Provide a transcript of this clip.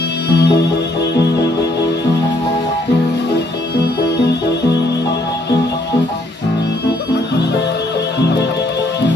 (no speech)